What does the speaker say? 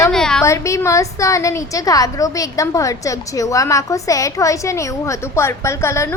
ઉપર બી મસ્ત અને નીચે ઘાઘરો બી એકદમ ભરચક જેવું, આમ આખો સેટ હોય છે ને એવું હતું, પર્પલ કલરનું.